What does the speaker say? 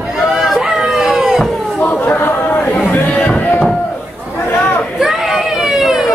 2, 3.